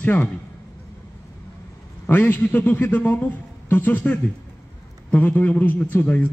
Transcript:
A jeśli to duchy demonów, to co wtedy? Powodują różne cuda i